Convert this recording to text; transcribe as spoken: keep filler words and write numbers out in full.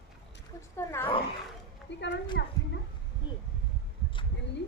कुछ तो नाम। তুই কেমন আসলি না? কি? এমনি।